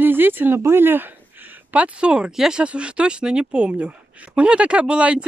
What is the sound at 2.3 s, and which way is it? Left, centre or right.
Speech, centre.